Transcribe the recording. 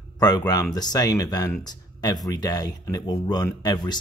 Program the same event every day, and it will run every